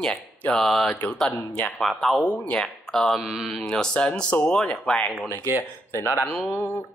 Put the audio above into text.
Nhạc trữ tình, nhạc hòa tấu, nhạc sến súa, nhạc vàng đồ này kia thì nó đánh.